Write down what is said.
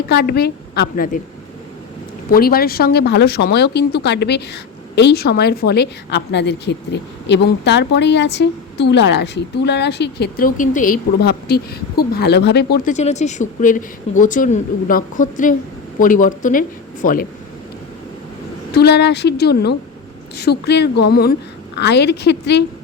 কাটবে আপনাদের। পরিবারের সঙ্গে ভালো সময়ও কিন্তু কাটবে এই সময়ের ফলে আপনাদের ক্ষেত্রে। এবং তারপরেই আছে তুলা রাশি। তুলা রাশির ক্ষেত্রেও কিন্তু এই প্রভাবটি খুব ভালোভাবে পড়তে চলেছে শুক্রের গোচর নক্ষত্রে পরিবর্তনের ফলে। তুলা রাশির জন্য শুক্রের গমন আয়ের ক্ষেত্রে।